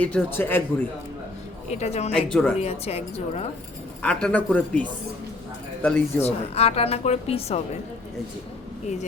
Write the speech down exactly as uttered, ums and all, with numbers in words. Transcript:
এটা হচ্ছে এক ভরি। এক এটা যেমন এক জোড়া। ভরি আছে, এক জোড়া। আট আনা করে পিস, তাহলে ইজি হবে। আট আনা করে পিস হবে। এই যে। এই যে।